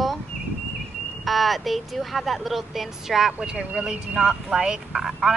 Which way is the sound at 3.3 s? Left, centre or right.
Centre.